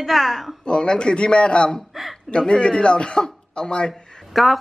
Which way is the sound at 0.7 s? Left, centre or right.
Left.